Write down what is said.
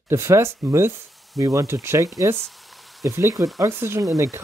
The first myth we want to check is, if liquid oxygen in a